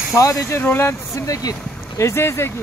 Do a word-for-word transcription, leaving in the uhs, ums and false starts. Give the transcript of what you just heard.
Sadece rolantisinde git. Eze eze git.